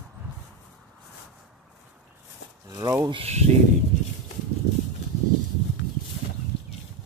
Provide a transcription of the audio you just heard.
Rose City.